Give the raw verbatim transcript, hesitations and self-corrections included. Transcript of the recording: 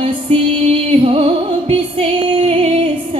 हो विशेष।